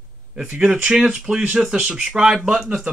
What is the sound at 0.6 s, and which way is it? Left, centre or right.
Speech, centre.